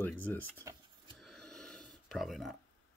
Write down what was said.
Exist? Probably not.